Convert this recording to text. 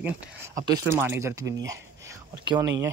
लेकिन अब तो इस पर मारने की ज़रूरत भी नहीं है। और क्यों नहीं है?